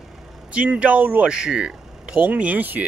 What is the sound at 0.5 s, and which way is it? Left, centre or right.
Speech, right.